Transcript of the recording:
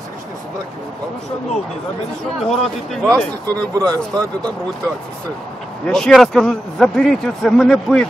Рішення суда, яке ви Ну, шановні, за що ви городите людей? Вас ніхто не вбирає, станьте там, проводьте акцію, все. Я ще раз кажу, заберіть оце, мене бити.